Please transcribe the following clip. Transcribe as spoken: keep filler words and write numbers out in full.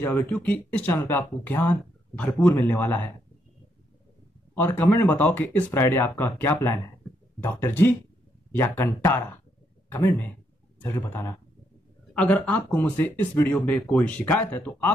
जाओगे, क्योंकि इस चैनल पे आपको ज्ञान भरपूर मिलने वाला है। और कमेंट में बताओ कि इस फ्राइडे आपका क्या प्लान है, डॉक्टर जी या कंटारा, कमेंट में जरूर बताना। अगर आपको मुझसे इस वीडियो में कोई शिकायत है तो आप।